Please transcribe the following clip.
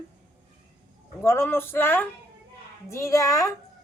গরম মশলা, জিরা।